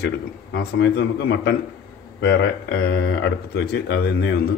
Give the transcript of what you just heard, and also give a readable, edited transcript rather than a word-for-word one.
എടുക്കും. ആ സമയത്ത് നമുക്ക് മട്ടൺ വേറെ അടുപ്പത്ത് വെച്ച് അതിനെ ഒന്ന്